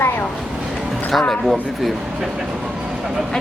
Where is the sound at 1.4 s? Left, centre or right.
Centre.